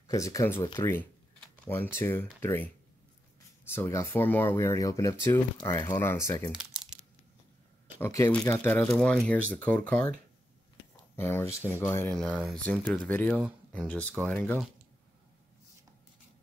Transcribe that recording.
Because it comes with 3. 1, 2, 3. So we got 4 more. We already opened up 2. All right, hold on a second. Okay, we got that other one. Here's the code card. And we're just going to go ahead and zoom through the video and just go ahead and go.